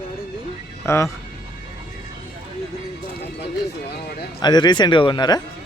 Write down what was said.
అది రీసెంట్గా కొన్నారా?